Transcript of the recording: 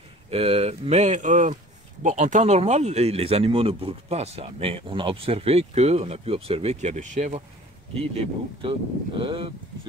Mais bon, en temps normal, les animaux ne broutent pas ça. Mais on a pu observer qu'il y a des chèvres qui les broutent.